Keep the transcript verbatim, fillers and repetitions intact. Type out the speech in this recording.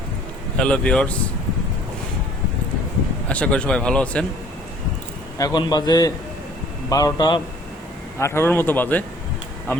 Hello viewers, আশা করি সবাই ভালো আছেন। এখন বাজে বারোটা আঠারোর মতো বাজে।